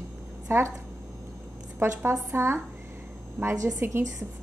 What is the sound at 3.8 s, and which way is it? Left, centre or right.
Speech, right.